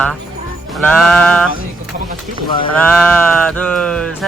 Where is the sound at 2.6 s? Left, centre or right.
Centre.